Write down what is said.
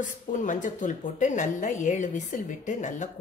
Spoon மஞ்சத்தூள் போட்டு நல்லா 7 விசில் விட்டு நல்லா.